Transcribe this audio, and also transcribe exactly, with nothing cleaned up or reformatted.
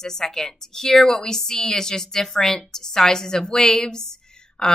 A second. Here, what we see is just different sizes of waves.